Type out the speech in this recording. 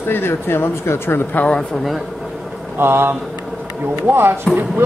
Stay there, Tim. I'm just going to turn the power on for a minute. You'll watch, it will.